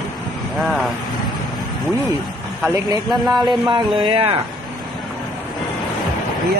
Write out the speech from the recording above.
อุ้ยคันเล็กๆนั่นน่าเล่นมากเลยอ่ะ